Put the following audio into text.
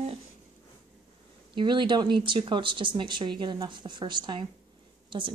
You really don't need two coats, just make sure you get enough the first time. Doesn't